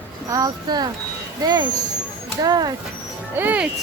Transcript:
6, 5, 4, 3.